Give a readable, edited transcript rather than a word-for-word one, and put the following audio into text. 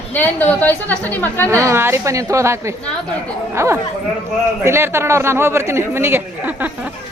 ನೇನ್ ತೊಯ್ಸೋದಷ್ಟ ನಿಮ್ಮ ಅಕ್ಕನ. ಹ್ಞೂ, ಆರಿಪ, ನೀನು ತೊಳ್ದು ಹಾಕ್ರಿ. ನಾವು ತೊಳಿತೀವಿ. ಅವ ಇಲ್ಲೇ ಇರ್ತಾರ ನೋಡವ್ರು. ನಾನು ಹೋಗಿ ಬರ್ತೀನಿ ಮನೆಗೆ.